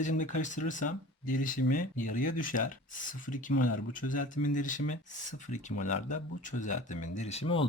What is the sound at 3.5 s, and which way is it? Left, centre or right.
Speech, left.